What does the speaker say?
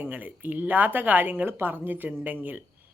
ഇല്ലാത്ത കാര്യങ്ങൾ പറഞ്ഞിട്ടുണ്ടെങ്കിൽ.